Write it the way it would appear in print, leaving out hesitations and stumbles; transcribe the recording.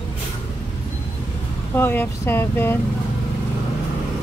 Oh, F7.